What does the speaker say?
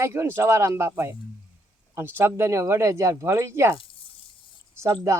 નાખ્યું ને સવારામ બાપાએ, અને શબ્દને વડે જ્યારે ભળી ગયા શબ્દ.